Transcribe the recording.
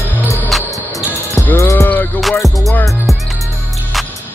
Good, good work, good work.